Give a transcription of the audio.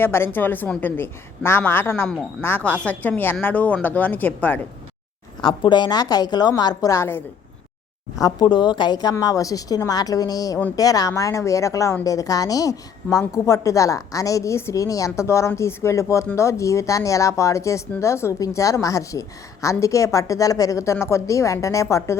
భరించవలసి ఉంటుంది. నా మాట నమ్ము. నాకు అసత్యం ఎన్నడూ ఉండదు అని చెప్పాడు. అప్పుడైనా కైకలో మార్పు రాలేదు. అప్పుడు కైకమ్మ వశిష్ఠుని మాటలు విని ఉంటే రామాయణం వేరొకలా ఉండేది. కానీ మంకు పట్టుదల అనేది స్త్రీని ఎంత దూరం తీసుకువెళ్ళిపోతుందో, జీవితాన్ని ఎలా పాడు చేస్తుందో చూపించారు మహర్షి. అందుకే పట్టుదల పెరుగుతున్న కొద్దీ వెంటనే పట్టుదల.